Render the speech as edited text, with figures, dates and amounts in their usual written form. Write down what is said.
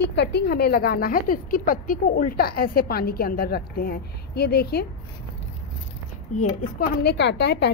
Cutting हमें लगाना है तो इसकी पत्ती को उल्टा ऐसे पानी के अंदर रखते हैं। ये देखिए, ये इसको हमने काटा है।